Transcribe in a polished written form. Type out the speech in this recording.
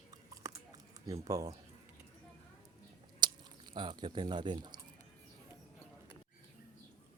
Yun pa oh. Aakyatin natin.